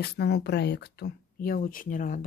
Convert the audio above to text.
Проекту. Я очень рада.